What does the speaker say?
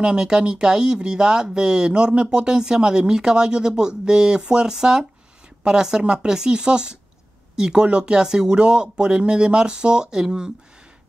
Una mecánica híbrida de enorme potencia, más de 1000 caballos de fuerza, para ser más precisos, y con lo que aseguró por el mes de marzo el